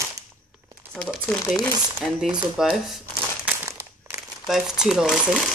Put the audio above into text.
So I got two of these, and these were both $2 each.